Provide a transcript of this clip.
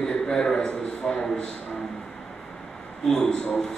Get better as those flowers bloom. So.